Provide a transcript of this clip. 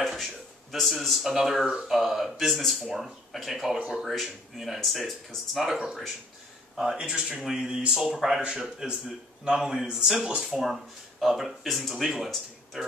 Proprietorship. This is another business form. I can't call it a corporation in the United States because it's not a corporation. Interestingly, the sole proprietorship is not only is the simplest form, but isn't a legal entity. There